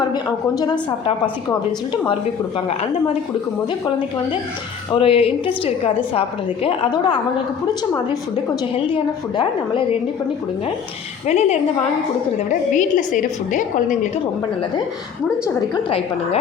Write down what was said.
மறுபடியும் அவன் கொஞ்சம் தான் சாப்பிட்டா பசிக்கும் அப்படின்னு சொல்லிட்டு மறுபடியும் கொடுப்பாங்க. அந்த மாதிரி கொடுக்கும்போது குழந்தைக்கு வந்து ஒரு இன்ட்ரெஸ்ட் இருக்காது சாப்பிட்றதுக்கு. அதோட அவங்களுக்கு பிடிச்ச மாதிரி ஃபுட்டு, கொஞ்சம் ஹெல்த்தியான ஃபுட்டாக நம்மளே ரெடி பண்ணி கொடுங்க. வெளியிலேருந்து வாங்கி கொடுக்குறத விட வீட்டில் செய்கிற ஃபுட்டு குழந்தைங்களுக்கு ரொம்ப நல்லது. முடிஞ்ச வரைக்கும் ட்ரை பண்ணுங்கள்.